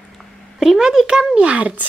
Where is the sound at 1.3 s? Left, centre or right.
Right.